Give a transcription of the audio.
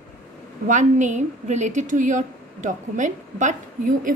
one name related to your document, but you